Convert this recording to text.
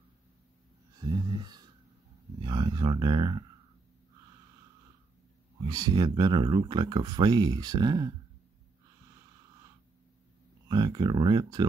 See this? The eyes are there. We see it better look like a face, eh? Like a reptile.